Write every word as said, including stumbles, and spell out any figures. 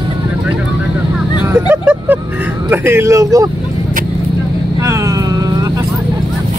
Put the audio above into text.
Nahilo ko. Ah.